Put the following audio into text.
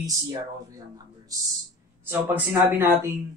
C are all real numbers. So, pag sinabi nating